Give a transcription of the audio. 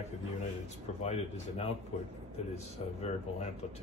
Of the unit, it's provided as an output that is variable amplitude.